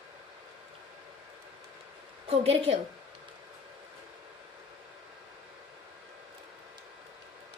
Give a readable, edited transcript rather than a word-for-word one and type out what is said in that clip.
Come on, get a kill.